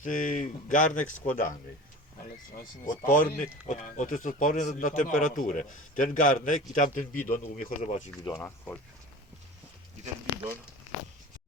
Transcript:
Garnek składany. Ale czy on się nie Odporny, to jest odporny na temperaturę. Ten garnek i tamten bidon, u mnie chodź zobaczyć bidona, chodź. I ten bidon.